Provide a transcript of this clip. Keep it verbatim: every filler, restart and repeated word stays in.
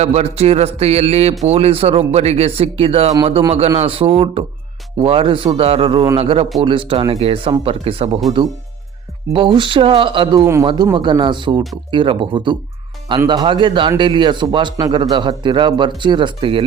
ಬರ್ಚಿ ರಸ್ತೆಯಲ್ಲಿ ಪೊಲೀಸರೊಬ್ಬರಿಗೆ ಸಿಕ್ಕಿದ ಮದುಮಗನ ಸೂಟ್. ವಾರಸುದಾರರು ನಗರ ಪೊಲೀಸ್ ಠಾಣೆಗೆ ಸಂಪರ್ಕಿಸಬಹುದು. ಬಹುಶಃ ಅದು ಮದುಮಗನ ಸೂಟ್ ಇರಬಹುದು. ಅಂದಹಾಗೆ, ದಾಂಡೇಲಿಯ ಸುಭಾಷ್ ನಗರದ ಹತ್ತಿರ ಬರ್ಚಿ ರಸ್ತೆಯಲ್ಲಿ.